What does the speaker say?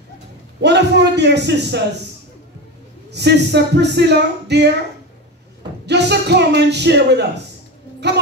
One of our dear sisters, Sister Priscilla, dear, just to come and share with us. Come.